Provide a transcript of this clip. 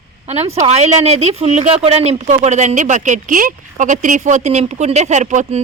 మనం సాయిల్ అనేది ఫుల్గా కూడా నింపుకోకూడదండి బకెట్కి, ఒక 3/4 నింపుకుంటే సరిపోతుంది.